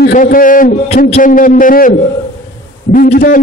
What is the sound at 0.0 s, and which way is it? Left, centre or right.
A man's voice, left.